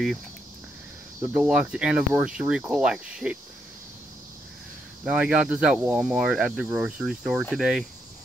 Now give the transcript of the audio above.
The Deluxe Anniversary Collection. Now I got this at Walmart at the grocery store today.